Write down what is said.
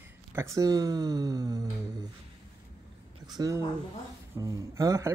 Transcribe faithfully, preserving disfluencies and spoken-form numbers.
박수. 박수. 음, 어, 할.